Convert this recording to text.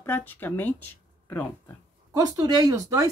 Praticamente pronta. Costurei os dois.